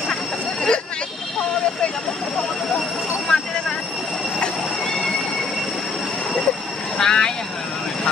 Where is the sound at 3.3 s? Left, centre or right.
Centre.